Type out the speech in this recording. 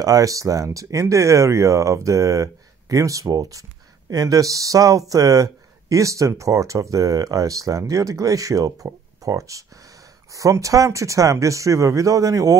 Iceland, in the area of the Grimsvotn, in the south eastern part of the Iceland, near the glacial parts. From time to time, this river, without any